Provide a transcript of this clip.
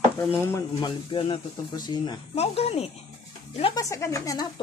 Pero mahuman, malimpyo na to itong kusina. Mao gani. Ilabas sa gani na nato.